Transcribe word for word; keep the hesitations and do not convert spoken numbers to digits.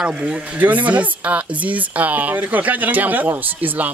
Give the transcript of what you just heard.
These are these are temples Islam.